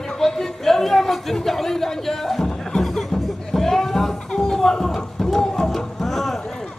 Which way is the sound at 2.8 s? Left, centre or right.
Centre.